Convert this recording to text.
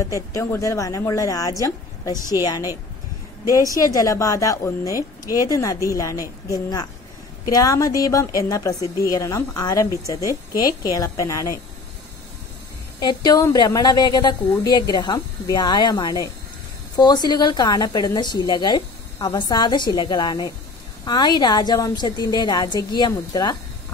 ഏറ്റവും കൂടുതൽ വനമുള്ള രാജ്യം റഷ്യയാണ്. ദേശീയ ജലപാത 1 ഏത് നദിയിലാണ്? ഗംഗ. ഗ്രാമദീപം എന്ന പ്രസിദ്ധീകരണം ആരംഭിച്ചത് കെ കേളപ്പനാണ്. ഏറ്റവും ഭ്രമണവേഗത കൂടിയ ഗ്രഹം വ്യാഴമാണ്. ഫോസിലുകൾ കാണപ്പെടുന്ന ശിലകൾ അവസാദ ശിലകളാണ്. ആയി രാജവംശത്തിന്റെ രാജകീയ മുദ്ര.